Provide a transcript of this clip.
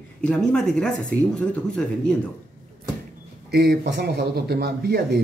Y la misma desgracia, seguimos en este juicio defendiendo. Pasamos al otro tema, vía de